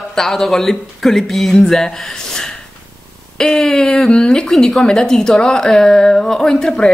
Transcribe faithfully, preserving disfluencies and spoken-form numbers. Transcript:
Con le, con le pinze. E, e quindi, come da titolo, eh, ho intrapreso